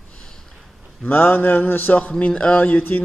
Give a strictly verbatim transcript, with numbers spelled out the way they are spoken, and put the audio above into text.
ما ننسخ من آية.